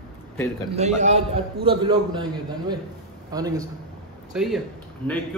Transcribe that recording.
फिर करते हैं। नहीं, आज पूरा ब्लॉग बनाएंगे दान भाई खाने के साथ, सही है? नहीं।